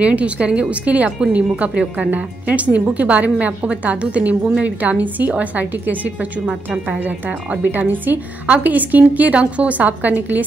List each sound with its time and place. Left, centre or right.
0.0 s a woman's voice: right